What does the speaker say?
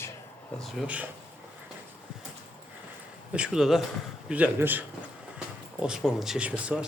Yazıyor. Ve şurada da güzel bir Osmanlı çeşmesi var.